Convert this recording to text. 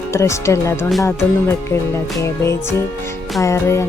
അത്ര ഇഷ്ടമല്ല. അതുകൊണ്ട് അതൊന്നും വെക്കലില്ല. കാബേജ്, പയർ.